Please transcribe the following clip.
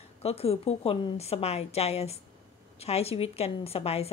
ก็คือผู้คนสบายใจใช้ชีวิตกันสบาย